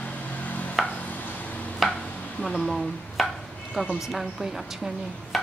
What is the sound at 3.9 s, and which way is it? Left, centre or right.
A woman's voice, centre.